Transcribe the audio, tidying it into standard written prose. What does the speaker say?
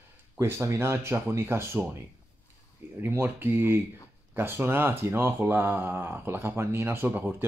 Questa minaccia con i cassoni, rimorchi cassonati, no? Con la capannina sopra, col